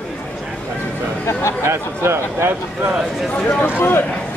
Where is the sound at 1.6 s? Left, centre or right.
Right.